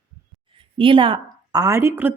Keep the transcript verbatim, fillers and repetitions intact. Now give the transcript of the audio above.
ఇలా ఆడి.